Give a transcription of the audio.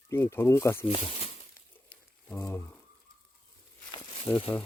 삥 도는 것 같습니다. 그래서.